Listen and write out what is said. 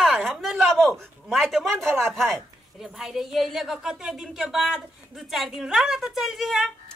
हम नहीं लाबो माय ते मन थला फाय। रे भाई रे ये ले कते दिन के बाद 2-4 दिन रहना तो चल जी है।